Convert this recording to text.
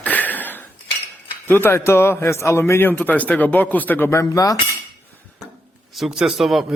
Tutaj to jest aluminium, tutaj z tego boku, z tego bębna. Sukcesowo.